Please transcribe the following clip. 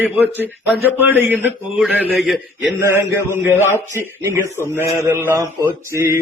போச்சு, பஞ்சப்படைன்னு கூடலையே, என்னங்க உங்க ஆட்சி, நீங்க சொன்னதெல்லாம் போச்சு.